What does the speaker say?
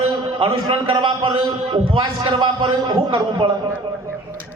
અનુષ્ઠાન કરવા પડે, ઉપવાસ કરવા પડે, શું કરવું પડે?